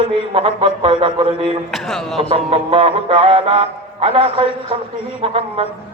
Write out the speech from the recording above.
মিল মহব্বত পয়দা করে দিন। সাল্লাল্লাহু তাআলা আলা খায়রি খালকিহি মুহাম্মদ।